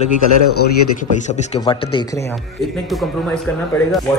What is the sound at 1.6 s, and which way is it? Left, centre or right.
Speech, centre.